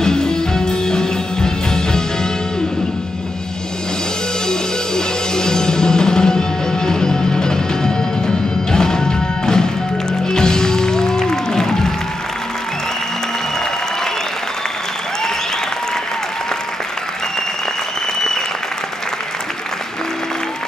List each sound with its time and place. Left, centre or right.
0.0 s music: left
4.5 s music: left